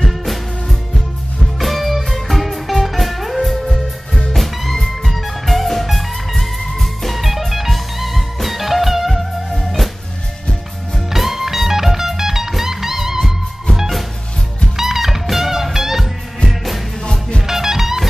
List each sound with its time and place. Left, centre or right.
0.1 s music: centre
11.1 s music: centre
14.8 s music: centre
16.4 s music: centre
17.0 s music: left
17.5 s music: centre